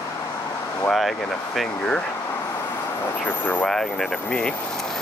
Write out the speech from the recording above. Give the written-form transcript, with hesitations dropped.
Wagging a finger. Not sure if they're wagging it at me.